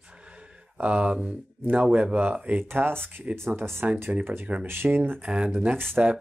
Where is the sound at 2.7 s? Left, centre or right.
Right.